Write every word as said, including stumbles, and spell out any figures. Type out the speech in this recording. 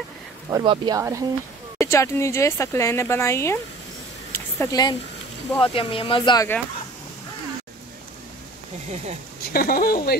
और वो अभी आ रहे हैं। चटनी जो है सकलैन ने बनाई है, सकलैन बहुत यम्मी है, मज़ा आ गया।